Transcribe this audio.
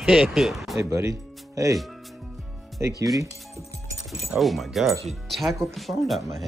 Hey, buddy. Hey. Hey, cutie. Oh my gosh, you tackled the phone out my hand.